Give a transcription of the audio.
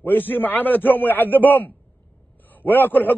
ويسيء معاملتهم ويعذبهم ويأكل.